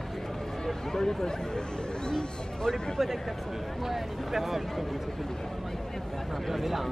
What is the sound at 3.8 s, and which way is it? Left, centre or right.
Speech, centre.